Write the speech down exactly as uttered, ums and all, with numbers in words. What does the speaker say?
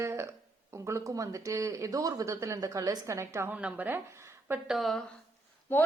உங்களுக்கும் வந்துட்டு ஏதோ ஒரு விதத்தில் இந்த கலர்ஸ் கனெக்ட் ஆகும்னு நம்புறேன். பட்.